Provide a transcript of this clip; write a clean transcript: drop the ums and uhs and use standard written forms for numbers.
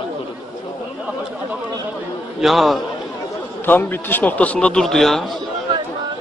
Ya tam bitiş noktasında durdu ya.